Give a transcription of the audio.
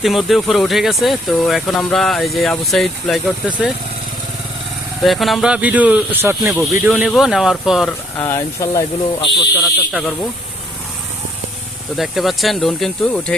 ইতিমধ্যে উপরে উঠে গেছে। তো এখন আমরা এই যে আবু সাইদ ফ্লাই করতেছে। তো এখন আমরা ভিডিও শট নেব, ভিডিও নেব, নেওয়ার পর ইনশাল্লাহ এগুলো আপলোড করার চেষ্টা করব। তো দেখতে পাচ্ছেন ড্রোন কিন্তু উঠে।